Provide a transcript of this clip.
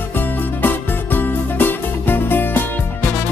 (no speech)